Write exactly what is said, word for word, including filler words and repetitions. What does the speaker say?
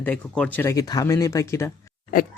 দেখো করছে কি থামেনি পাখিটা। একটা।